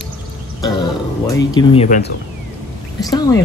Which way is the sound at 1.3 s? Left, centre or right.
Centre.